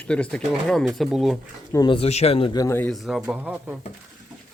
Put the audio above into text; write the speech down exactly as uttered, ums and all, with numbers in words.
чотириста кілограмів, і це було, ну, надзвичайно для неї забагато.